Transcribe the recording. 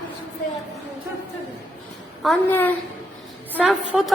Anne, sen foto.